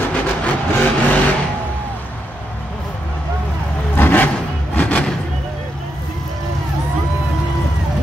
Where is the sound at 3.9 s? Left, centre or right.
Left.